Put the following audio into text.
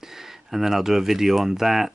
And then I'll do a video on that.